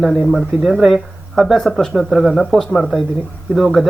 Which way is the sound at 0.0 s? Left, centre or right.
Centre.